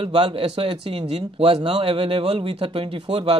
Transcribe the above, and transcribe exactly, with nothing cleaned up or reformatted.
Valve S O H C engine was now available with a twenty-four valve.